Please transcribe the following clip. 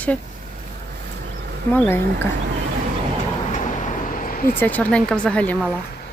Ще маленька. І ця чорненька взагалі мала.